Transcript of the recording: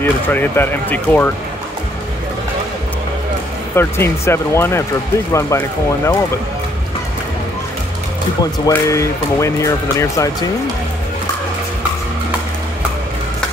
To try to hit that empty court. 13-7-1 after a big run by Nicole and Noah, but 2 points away from a win here for the near side team.